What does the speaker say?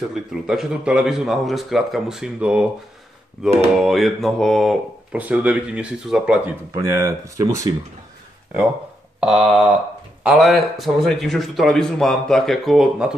Litrů. Takže tu televizi nahoře zkrátka musím do jednoho, prostě do 9 měsíců zaplatit, úplně, prostě musím, jo. Ale samozřejmě tím, že už tu televizi mám, tak jako na tu